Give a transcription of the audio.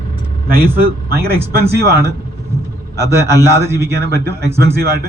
Life ഭയങ്കര expensive ആണ്. അത് അല്ലാതെ ജീവിക്കാനും പറ്റും, എക്സ്പെൻസീവ് ആയിട്ട്.